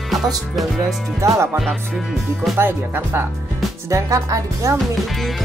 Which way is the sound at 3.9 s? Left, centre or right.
Right.